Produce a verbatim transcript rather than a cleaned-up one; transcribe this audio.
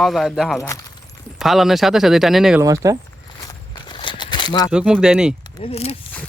যায় দেখা যায়। ফালানোর সাথে সাথে টানে নিয়ে গেল মাছটা। মাছ। চোখ মুখ দেয়নি।